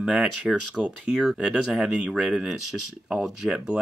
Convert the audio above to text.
Match hair sculpt here that doesn't have any red in it. It's just all jet black.